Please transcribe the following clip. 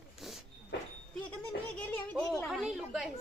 তুই এখান থেকে নিয়ে গেলি, আমি দেখলাম। ওখানেই লুকাই।